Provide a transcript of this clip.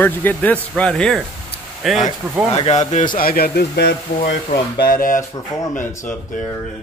Where'd you get this right here? Edge Performance. I got this bad boy from Badass Performance up there.